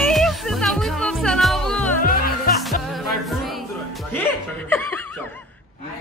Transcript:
Isso? Você tá muito profissional, Bruno. Quê?